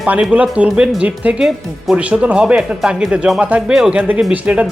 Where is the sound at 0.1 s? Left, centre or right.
Centre.